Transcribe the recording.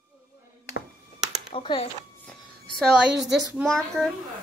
Okay, so I use this marker.